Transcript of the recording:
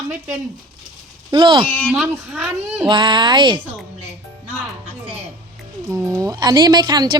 ไม่เป็น เหรอ มันคัน วาย ไม่สมเลยเนาะหักแซ่บ โอ้อันนี้ไม่คันใช่